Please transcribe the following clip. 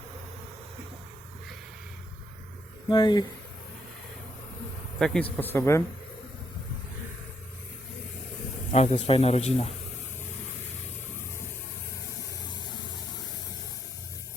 No i takim sposobem. Ale to jest fajna rodzina.